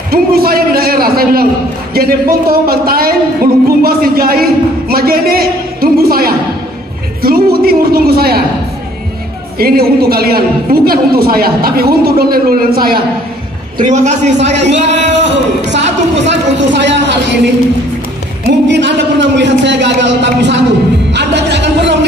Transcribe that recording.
Tunggu saya di daerah, saya bilang, Jeneponto, Bantaeng, Bulukumba, Sinjai, Majene, tunggu saya. Luwu Timur tunggu saya. Ini untuk kalian, bukan untuk saya, tapi untuk dolen-dolen saya. Terima kasih saya. Wow. Satu pesan untuk saya hari ini. Mungkin Anda pernah melihat saya gagal, tapi satu, Anda tidak akan pernah.